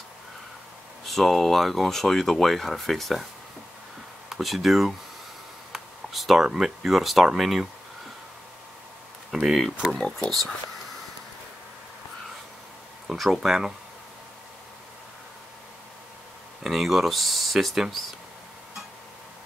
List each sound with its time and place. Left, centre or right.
1.0 s speech: centre
4.3 s speech: centre
9.3 s speech: centre
9.9 s speech: centre
13.0 s speech: centre
16.6 s speech: centre